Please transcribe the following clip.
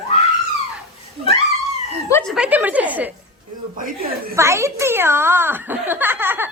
போச்சு, பைத்தியம் முடிச்சிருச்சு. பைத்தியம்.